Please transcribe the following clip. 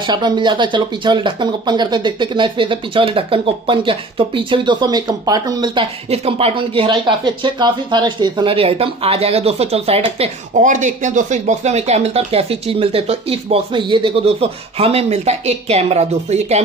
Sharpener मिल जाता है। चलो पीछे वाले ढक्कन को ओपन करते हैं, देखते हैं कितना स्पेस है। पीछे वाले ढक्कन को ओपन किया तो पीछे भी दोस्तों हमें कंपार्टमेंट मिलता है। इस कंपार्टमेंट की गहराई काफी अच्छी है, काफी सारा स्टेशनरी आइटम आ जाएगा दोस्तों। चलो साइड रखते हैं और देखते हैं दोस्तों इस बॉक्स में हमें क्या मिलता है और कैसी चीज मिलती है। तो इस बॉक्स में ये देखो दोस्तों हमें मिलता है एक कैमरा। दोस्तों ये कैमरा।